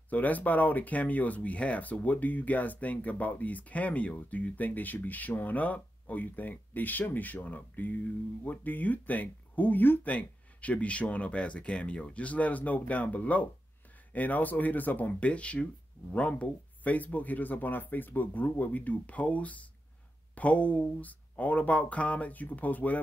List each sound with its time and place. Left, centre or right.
0.1 s speech: left
10.0 s speech: left
15.1 s speech: left